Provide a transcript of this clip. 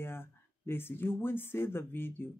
Laces. You won't see the video.